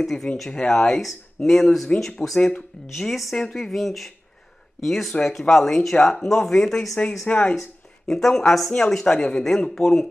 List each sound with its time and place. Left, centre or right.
0.0 s speech: centre
7.3 s speech: left
8.1 s speech: centre